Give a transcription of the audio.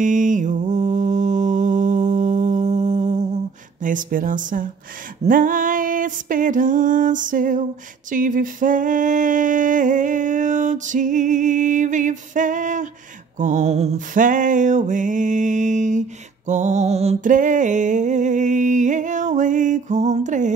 Na esperança eu tive fé, eu tive fé. Com fé eu encontrei, eu encontrei.